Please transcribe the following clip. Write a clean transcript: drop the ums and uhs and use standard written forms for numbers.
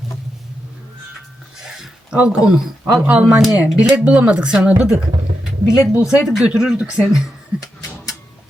Al onu. Al Almanya'ya. Bilet bulamadık sana bıdık. Bilet bulsaydık götürürdük seni.